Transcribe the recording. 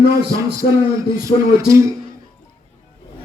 ఎన్నో సంస్కరణలు తీసుకొని వచ్చి.